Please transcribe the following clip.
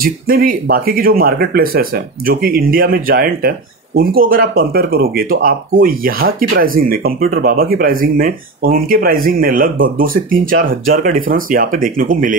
जितने भी बाकी की जो मार्केट प्लेसेस हैं जो कि इंडिया में जायंट है, उनको अगर आप कंपेयर करोगे तो आपको यहाँ की प्राइसिंग में, कंप्यूटर बाबा की प्राइसिंग में और उनके प्राइसिंग में लगभग 2 से 3-4 हजार का डिफरेंस यहाँ पे देखने को मिलेगा।